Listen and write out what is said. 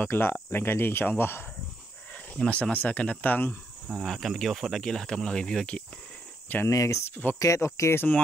Kelak lain kali insya-Allah. Ni masa-masa akan datang, akan pergi off-road lagi lah, akan mula review lagi. Macam ni poket okey semua.